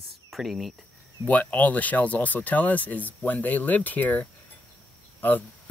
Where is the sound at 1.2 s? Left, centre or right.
Left.